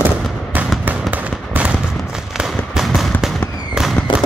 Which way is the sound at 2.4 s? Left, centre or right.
Centre.